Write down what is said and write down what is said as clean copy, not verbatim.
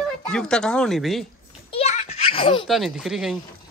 युक्ता कहाँ होनी भाई? युक्ता नहीं दिख रही कहीं।